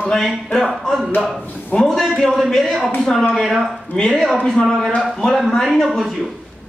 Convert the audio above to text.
गएँ र घुमाउँदै फिराउँदै मेरै अफिसमा लगेर मलाई मारिन खोजियो।